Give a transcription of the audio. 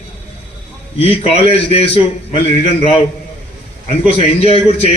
ఈ college days మళ్ళీ return రావు, అందుకోసం ఎంజాయ్ కూడా చేయాలి.